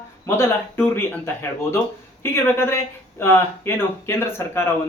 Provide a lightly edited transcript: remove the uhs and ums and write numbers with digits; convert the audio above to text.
ಮೊದಲ ಟೂರ್ನಿ ಅಂತ ಹೇಳ್ಬೋದು. ಹೀಗಿರ್ಬೇಕಾದ್ರೆ ಏನು ಕೇಂದ್ರ ಸರ್ಕಾರ.